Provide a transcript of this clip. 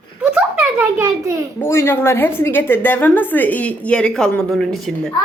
Bu top nereden geldi? Bu oyuncaklar hepsini getir. Devran nasıl yeri kalmadı onun içinde?